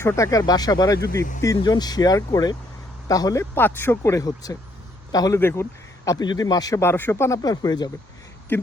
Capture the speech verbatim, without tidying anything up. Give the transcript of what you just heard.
টাকার বাসা ভাড়া যদি তিনজন শেয়ার করে তাহলে পাঁচশো করে হচ্ছে। তাহলে দেখুন, আপনি যদি মাসে বারোশো পান আপনার হয়ে যাবে। কিন্তু।